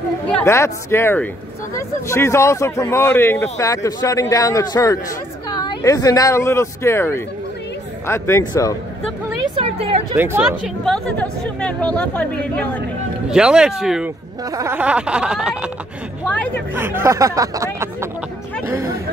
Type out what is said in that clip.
Yeah. That's scary. So this is she's also promoting the fact of shutting down the church. This guy, isn't that a little scary? I think so. The police are there just watching both of those two men roll up on me and yell at me. Yell at you? Why they're coming up about race who were protecting.